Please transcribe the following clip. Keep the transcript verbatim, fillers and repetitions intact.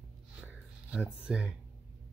Let's see.